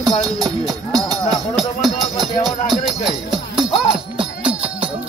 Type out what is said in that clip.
না, কোনো তোমার দেওয়া না করে।